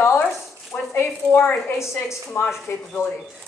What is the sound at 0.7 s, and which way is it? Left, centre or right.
Speech, centre.